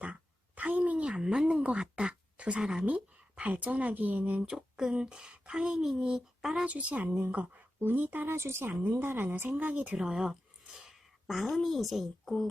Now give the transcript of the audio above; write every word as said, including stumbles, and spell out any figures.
같다. 타이밍이 안 맞는 것 같다. 두 사람이 발전하기에는 조금 타이밍이 따라주지 않는 거, 운이 따라주지 않는다라는 생각이 들어요. 마음이 이제 있고.